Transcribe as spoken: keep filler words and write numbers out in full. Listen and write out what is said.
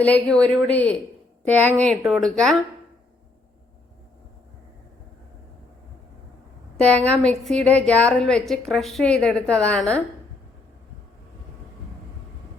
അതിലേക്ക് ഒരു പിടി തേങ്ങ ഇട്ട് കൊടുക്കുക. തേങ്ങ മിക്സിയുടെ ജാറിൽ വെച്ച് ക്രഷ് ചെയ്തെടുത്തതാണ്.